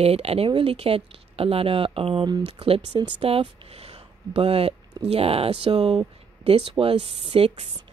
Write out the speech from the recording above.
I didn't really catch a lot of clips and stuff, but yeah, so this was 6.